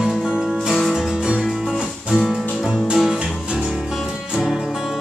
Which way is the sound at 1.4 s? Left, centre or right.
Centre.